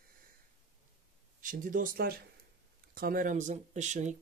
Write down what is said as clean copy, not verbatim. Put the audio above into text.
Şimdi dostlar, kameramızın ışığını ilk